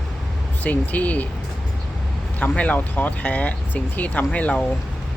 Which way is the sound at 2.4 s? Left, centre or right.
Centre.